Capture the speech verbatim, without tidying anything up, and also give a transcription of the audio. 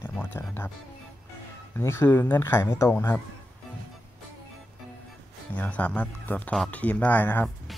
เนี่ยโหมดจัดอันดับ อันนี้คือเงื่อนไขไม่ตรงนะครับ นี่เราสามารถตรวจสอบทีมได้นะครับ